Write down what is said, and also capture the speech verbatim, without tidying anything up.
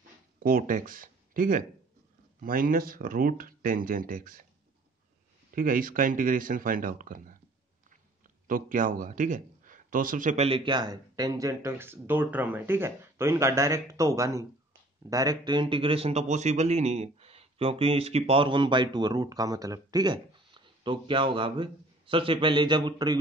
Cot x, ठीक है, minus root tangent x, ठीक है, इसका integration find out करना है। तो क्या होगा, ठीक है, तो सबसे पहले क्या है, टेंजेंट एक्स दो टर्म है, ठीक है, तो इनका डायरेक्ट तो होगा नहीं, डायरेक्ट इंटीग्रेशन तो पॉसिबल ही नहीं है क्योंकि इसकी power one by two है रूट का मतलब, ठीक है। तो क्या होगा अब, सबसे पहले जब।